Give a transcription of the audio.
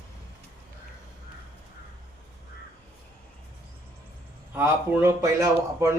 हा पूर्ण पहिला आपण.